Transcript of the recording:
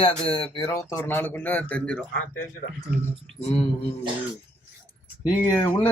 அது 21 நாளுக்குள்ள தெரிஞ்சிடும். தெரிஞ்சிடும். ம் ம் ம். நீங்க உள்ள.